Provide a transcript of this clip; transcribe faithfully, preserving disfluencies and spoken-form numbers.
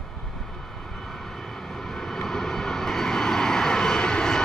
(no speech)